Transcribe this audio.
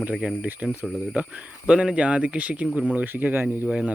കിലോമീറ്ററൊക്കെയാണ് distance ഉള്ളത് കേട്ടോ. അതുപോലെ തന്നെ ജാതി കൃഷിക്കും കുരുമുളക് കൃഷിക്കൊക്കെ അനുയോജ്യമായ.